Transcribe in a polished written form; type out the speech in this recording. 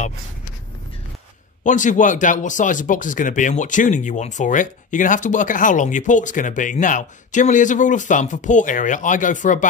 Once you've worked out what size your box is going to be and what tuning you want for it, you're going to have to work out how long your port's going to be. Now, generally as a rule of thumb for port area, I go for about